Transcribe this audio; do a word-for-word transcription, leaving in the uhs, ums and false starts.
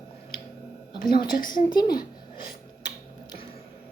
Abone olacaksın değil mi?